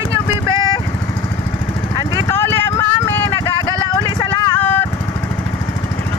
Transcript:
Inyo, bibe. Andito uli ang mami, nagagala uli sa laot.